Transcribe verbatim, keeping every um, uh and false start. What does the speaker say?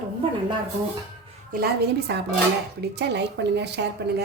ரொம்ப நல்லாயிருக்கும். எல்லோரும் விரும்பி சாப்பிடுவாங்க. பிடிச்சா லைக் பண்ணுங்கள், ஷேர் பண்ணுங்கள்.